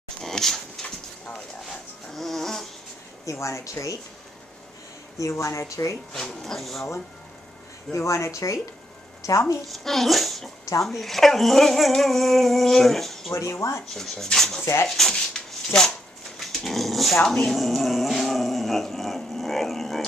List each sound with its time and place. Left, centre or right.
0.2 s a sound: centre
2.1 s insect: centre
3.3 s speech: left
5.3 s speech: left
6.1 s speech: centre
7.9 s speech: left
9.7 s speech: centre
13.3 s speech: left
14.1 s speech: centre
14.6 s speech: left
14.9 s speech: centre
16.3 s dog: centre